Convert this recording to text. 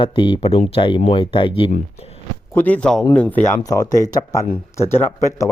ตีประดุงใจมวยไทยยิม คู่ที่2 1สยามสอเตจับปันจะชนะเพชรตะ